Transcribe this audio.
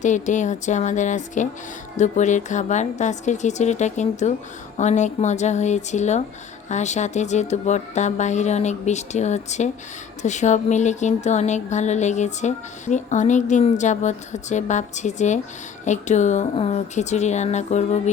তো এটাই হচ্ছে আমাদের আজকে দুপুরের খাবার। তো আজকের খিচুড়িটা কিন্তু অনেক মজা হয়েছিল, আর সাথে যেহেতু ভর্তা, বাহিরে অনেক বৃষ্টি হচ্ছে, তো সব মিলে কিন্তু অনেক ভালো লেগেছে। অনেক দিন যাবৎ হচ্ছে ভাবছি যে একটু খিচুড়ি রান্না করব।